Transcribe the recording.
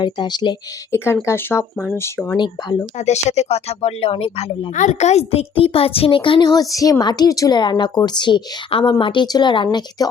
বাড়িতে আসলে এখানকার সব মানুষই অনেক ভালো, তাদের সাথে কথা বললে অনেক ভালো লাগে। আর গাইস দেখতেই পাচ্ছেন এখানে হচ্ছে মাটির চুলা রান্না করছি। আমার মাটির চুলা রান্না খেতে।